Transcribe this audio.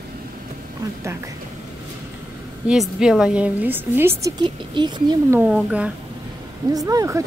Вот так. Есть белые листики, их немного. Не знаю, хочу.